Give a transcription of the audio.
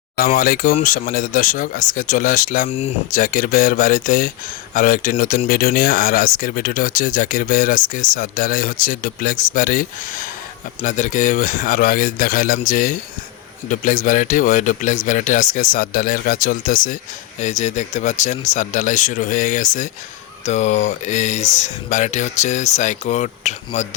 আসসালামু আলাইকুম সম্মানিত দর্শক, আজকে চলে আসলাম জাকির ভাইয়ের বাড়িতে আরও একটি নতুন ভিডিও নিয়ে। আর আজকের ভিডিওটা হচ্ছে জাকির ভাইয়ের আজকে ছাদ ঢালাই হচ্ছে ডুপ্লেক্স বাড়ি। আপনাদেরকে আরও আগে দেখাইলাম যে ডুপ্লেক্স বাড়িটি, ওই ডুপ্লেক্স বাড়িটি আজকে ছাদ ঢালাইয়ের কাজ চলতেছে। এই যে দেখতে পাচ্ছেন ছাদ ঢালাই শুরু হয়ে গেছে। তো এই বাড়িটি হচ্ছে সাইকোট মধ্য।